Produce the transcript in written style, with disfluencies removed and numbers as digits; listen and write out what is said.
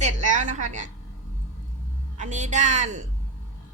ร็จแล้วนะคะเนี่ย อันนี้ด้าน